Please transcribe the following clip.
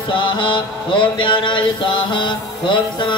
स्वाहा। ॐ व्यानाय स्वाहा। ॐ।